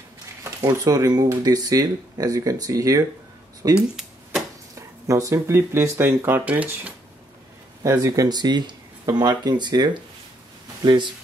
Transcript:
Also remove this seal, as you can see here. So now simply place the ink cartridge. As you can see the markings here. Place.